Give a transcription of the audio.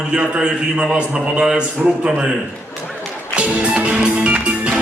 Маньяка, який на вас нападає з фруктами.